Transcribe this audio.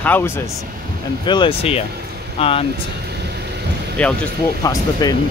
Houses and villas here, and yeah, I'll just walk past the bin.